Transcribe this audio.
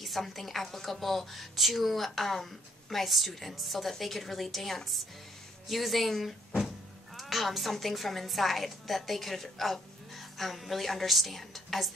Something applicable to my students so that they could really dance using something from inside that they could really understand as